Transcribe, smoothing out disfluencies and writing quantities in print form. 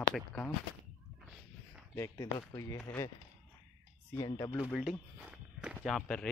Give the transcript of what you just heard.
पे काम देखते हैं दोस्तों, ये है CNW building जहाँ पर।